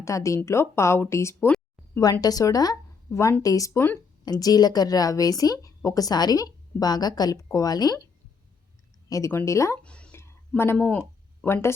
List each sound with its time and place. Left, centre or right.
0.0 s a woman's voice: left
2.2 s a woman's voice: left
3.1 s a woman's voice: left
9.0 s a woman's voice: left
9.8 s a sound: centre
10.8 s speech: centre
11.4 s a woman's voice: left